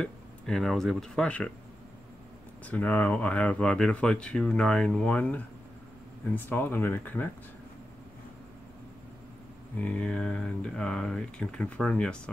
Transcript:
And I was able to flash it. So now I have Betaflight 291 installed. I'm going to connect. And I can confirm, yes,